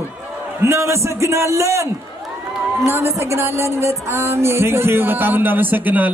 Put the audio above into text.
እናመሰግናለን። እናመሰግናለን በጣም። Thank you፣ በጣም እናመሰግናለን።